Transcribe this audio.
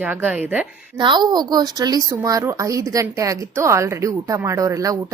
ಜಾಗ ಇದೆ. ನಾವು ಹೋಗುವಷ್ಟರಲ್ಲಿ ಸುಮಾರು 5 ಗಂಟೆ ಆಗಿತ್ತು. ಆಲ್ರೆಡಿ ಊಟ ಮಾಡೋರೆಲ್ಲ ಊಟ.